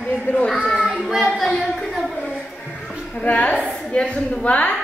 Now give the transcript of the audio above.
Бедро тянем. Моя коленка наоборот. Раз, держим, два.